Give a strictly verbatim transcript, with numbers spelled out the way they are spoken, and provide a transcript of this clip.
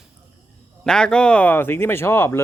นะก็สิ่งที่ไม่ชอบเลย